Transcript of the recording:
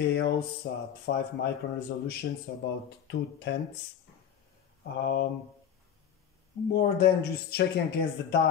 Scales at 5 micron resolution, so about 2/10. More than just checking against the